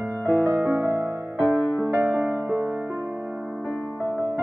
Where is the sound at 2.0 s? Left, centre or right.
Right.